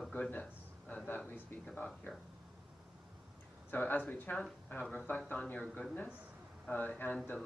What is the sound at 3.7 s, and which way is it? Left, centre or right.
Speech, left.